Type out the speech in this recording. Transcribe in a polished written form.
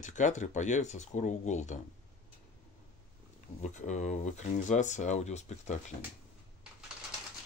Эти кадры появятся скоро у Голда в экранизации аудиоспектакля.